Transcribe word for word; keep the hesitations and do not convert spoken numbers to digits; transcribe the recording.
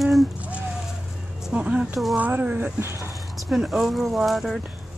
Won't have to water it. It's been overwatered.